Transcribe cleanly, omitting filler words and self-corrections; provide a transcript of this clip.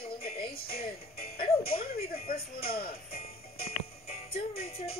Elimination. I don't want to be the first one off. Don't worry, Turtle.